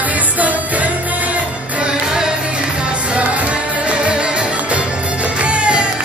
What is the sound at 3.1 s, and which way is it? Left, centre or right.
Music, right.